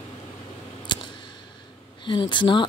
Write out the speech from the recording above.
And it's not